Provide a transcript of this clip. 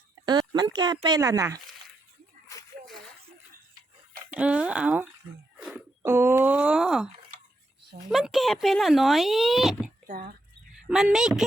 เออ มันแก่ไปละนะ เออ เอา โอ้ มันแก่ไปละน้อย จ้า มันไม่แก่